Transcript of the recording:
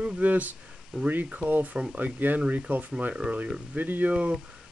This, recall from my earlier video.